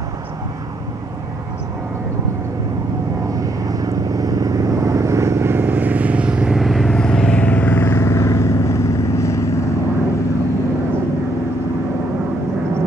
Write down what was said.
(no speech)